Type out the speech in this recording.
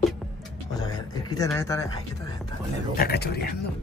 Vamos a ver, el Cristian está... Ay, ¿qué tal está? Está cachoreando.